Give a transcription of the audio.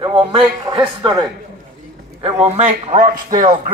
It will make history. It will make Rochdale.